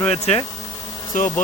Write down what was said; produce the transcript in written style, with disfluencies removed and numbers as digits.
হয়েছে। সো।